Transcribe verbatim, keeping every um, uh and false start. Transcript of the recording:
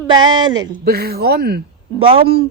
Bären. Brom. Bom.